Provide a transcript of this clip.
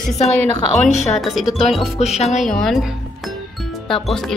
Kasi sa ngayon, naka-on siya. Tapos, ito-turn off ko siya ngayon. Tapos,